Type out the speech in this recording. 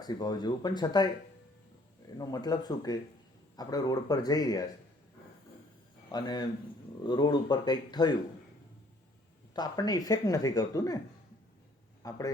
ભાવ જેવું, પણ છતાંય એનો મતલબ શું કે આપણે રોડ પર જઈ રહ્યા છે અને રોડ ઉપર કંઈક થયું તો આપણને ઇફેક્ટ નથી કરતું ને આપણે.